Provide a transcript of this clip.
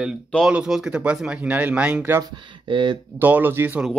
Todos los juegos que te puedas imaginar, el Minecraft, todos los Gears of.